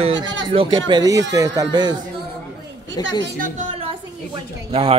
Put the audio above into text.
Lo que pediste, tal vez. Y también no todos lo hacen igual que allá. Ajá.